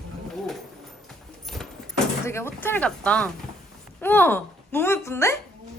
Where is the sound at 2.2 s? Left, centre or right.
Centre.